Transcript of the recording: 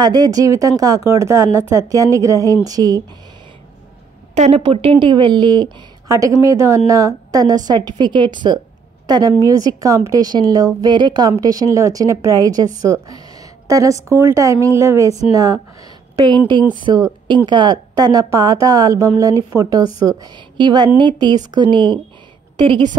అదే జీవితం కాకూడదు అన్న సత్యాన్ని గ్రహించి తన పుట్టింటికి వెళ్ళి అటక మీద ఉన్న తన సర్టిఫికేట్స్, తన మ్యూజిక్ కాంపిటీషన్లో వేరే కాంపిటీషన్లో వచ్చిన ప్రైజెస్, తన స్కూల్ టైమింగ్లో వేసిన పెయింటింగ్స్, ఇంకా తన పాత ఆల్బంలోని ఫొటోస్ ఇవన్నీ తీసుకుని తిరిగి.